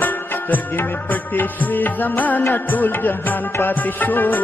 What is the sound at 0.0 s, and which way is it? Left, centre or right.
Music, left.